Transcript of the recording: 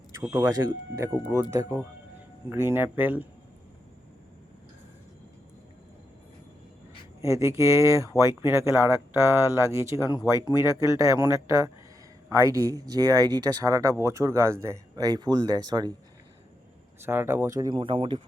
ছোটো গাছে দেখো গ্রোথ দেখো, গ্রিন অ্যাপেল। এদিকে হোয়াইট মিরাকেল আর একটা লাগিয়েছি, কারণ হোয়াইট মিরাকেলটা এমন একটা আইডি যে আইডিটা সারাটা বছর গাছ দেয়, এই ফুল দেয়, সরি, সারাটা বছরই মোটামুটি।